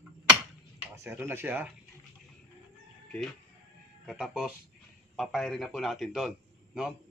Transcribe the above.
Naka-zero na siya. Okay. Katapos, papiring na po natin doon, no?